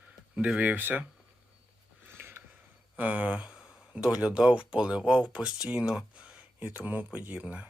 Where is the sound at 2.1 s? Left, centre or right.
Right.